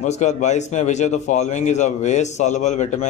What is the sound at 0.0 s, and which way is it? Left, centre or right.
Speech, left.